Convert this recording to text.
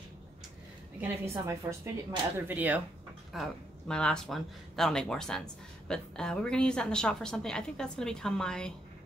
Again, if you saw my first video, my other video, my last one, that'll make more sense. But we were going to use that in the shop for something. I think that's going to become my